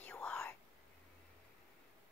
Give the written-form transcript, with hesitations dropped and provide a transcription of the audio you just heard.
You are.